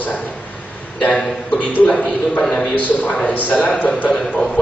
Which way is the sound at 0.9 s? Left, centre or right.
Left.